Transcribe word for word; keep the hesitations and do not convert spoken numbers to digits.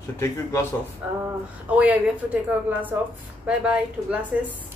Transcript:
So take your glass off. Uh, oh yeah, we have to take our glass off. Bye bye to glasses.